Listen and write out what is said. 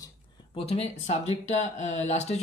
প্রথমে সাবজেক্টটা লাস্টে।